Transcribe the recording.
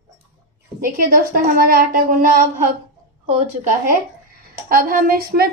देखिए दोस्तों, हमारा आटा गूंदना अब हो चुका है। अब हम इसमें